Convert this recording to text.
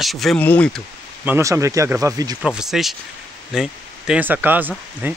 Chover muito, mas nós estamos aqui a gravar vídeo para vocês, né? Tem essa casa, né?